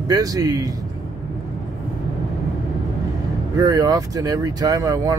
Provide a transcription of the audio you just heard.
Busy very often. Every time I want